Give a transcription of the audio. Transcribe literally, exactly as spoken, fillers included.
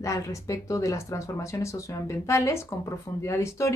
al respecto de las transformaciones socioambientales con profundidad histórica.